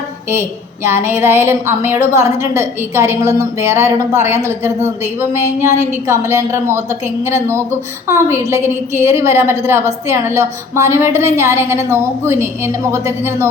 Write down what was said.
ഏയ്, ഞാൻ ഏതായാലും അമ്മയോട് പറഞ്ഞിട്ടുണ്ട് ഈ കാര്യങ്ങളൊന്നും വേറെ ആരോടും പറയാൻ നിൽക്കരുത്. ദൈവമേ, ഞാൻ ഇനി കമലേന്ദ്ര മുഖത്തൊക്കെ എങ്ങനെ നോക്കും? ആ വീട്ടിലേക്ക് എനിക്ക് കയറി വരാൻ പറ്റാത്തൊരവസ്ഥയാണല്ലോ. മനുവേട്ടനെ ഞാൻ എങ്ങനെ നോക്കും ഇനി? എന്റെ മുഖത്തേക്ക് ഇങ്ങനെ.